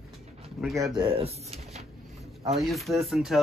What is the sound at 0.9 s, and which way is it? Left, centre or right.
Speech, centre.